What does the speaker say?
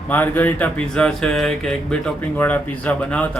Margherita pizza છે કે એક બે ટોપિંગવાળા પિઝા બનાવતા.